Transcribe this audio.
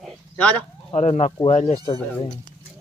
आ जा। अरे नाकू है लेस्टर रहे हैं।